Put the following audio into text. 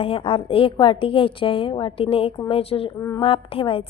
आहे. एक वाटी घ्यायची आहे. वाटीने एक मेजर माप ठेवायचं.